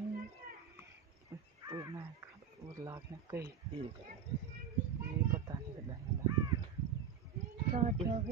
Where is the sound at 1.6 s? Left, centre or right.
Centre.